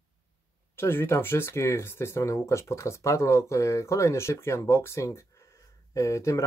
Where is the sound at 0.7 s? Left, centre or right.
Left.